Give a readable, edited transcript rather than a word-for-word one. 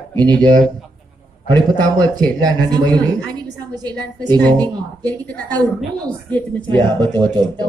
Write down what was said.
Ini dia hari pertama Cik Lan Hani Mayuni. Ani bersama Cik Lan first time tengok. Jadi kita tak tahu rules dia tu macam mana. Ya, betul.